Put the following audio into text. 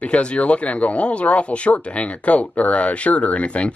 Because you're looking at them going, well, those are awful short to hang a coat or a shirt or anything.